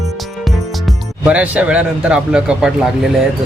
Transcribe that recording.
बऱ्याचशा वेळानंतर आपलं कपाट लागलेलं आहे.